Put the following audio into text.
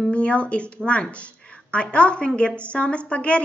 Meal is lunch. I often get some spaghetti.